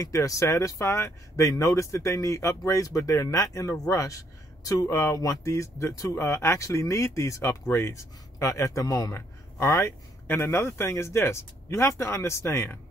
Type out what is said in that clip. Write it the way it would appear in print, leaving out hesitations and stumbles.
They're satisfied. They notice that they need upgrades, but they're not in a rush to want these to actually need these upgrades at the moment. All right. And another thing is this: you have to understand.